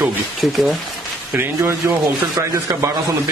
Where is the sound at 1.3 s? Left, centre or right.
Right.